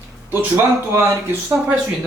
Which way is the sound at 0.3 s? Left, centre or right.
Right.